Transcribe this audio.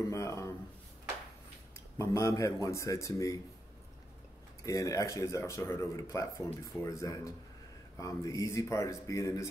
My mom had once said to me, and actually as I also heard over the platform before, is that the easy part is being in this